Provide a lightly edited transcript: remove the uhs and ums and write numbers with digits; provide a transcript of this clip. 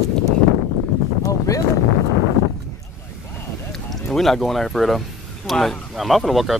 Oh, really? We're not going out here for it though. Why? I'm not gonna walk out.